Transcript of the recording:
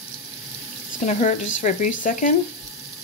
It's going to hurt just for a brief second.